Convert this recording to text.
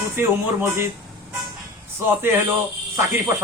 উচে উমর মজিদ, সতে হলো চাকির।